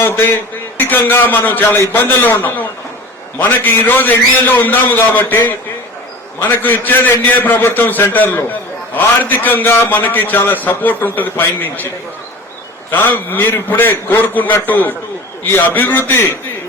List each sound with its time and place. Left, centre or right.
0.0 s a man's voice: left
3.3 s a man's voice: left
12.9 s a man's voice: left
16.0 s a man's voice: left